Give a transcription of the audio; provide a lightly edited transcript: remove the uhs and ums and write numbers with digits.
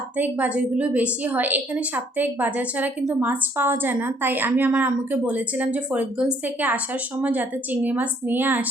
সাপ্তাহিক বাজারগুলো বেশি হয়। এখানে সাপ্তাহিক বাজার ছাড়া কিন্তু মাছ পাওয়া যায় না। তাই আমি আমার আম্মুকে বলেছিলাম যে ফরিদগঞ্জ থেকে আসার সময় যাতে চিংড়ি মাছ নিয়ে আসে।